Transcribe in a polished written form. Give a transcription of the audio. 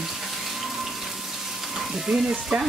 The bean is done.